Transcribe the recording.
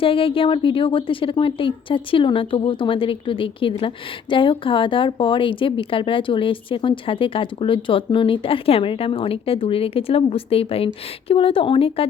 জায়গায় গিয়ে আমার ভিডিও করতে সেরকম একটা ইচ্ছা ছিল না, তবুও তোমাদের একটু দেখিয়ে দিলাম। যাই হোক, খাওয়া দাওয়ার পর এই যে বিকালবেলা চলে এসেছি এখন ছাদে গাছগুলোর যত্ন নিতে। আর ক্যামেরাটা আমি অনেকটা দূরে রেখেছিলাম, বুঝতেই পারিনি। কী বলতো, অনেক কাজ।